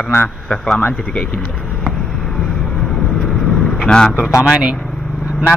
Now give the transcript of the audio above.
Karena sudah kelamaan jadi kayak gini ya. Nah, terutama ini. Nah,